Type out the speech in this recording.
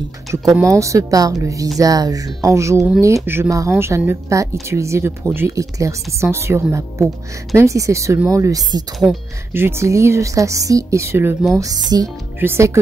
Je commence par le visage. En journée, je m'arrange à ne pas utiliser de produits éclaircissants sur ma peau, même si c'est seulement le citron. J'utilise ça si et seulement si je sais que